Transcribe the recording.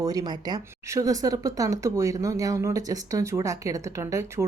കോരി മാറ്റാം. Sugar syrup തണുത്ത് പോയിരുന്നു. ഞാൻ ഒന്നുകൂടെ ജസ്റ്റ് ഒന്ന് ചൂടാക്കി എടുത്തിട്ടുണ്ട്.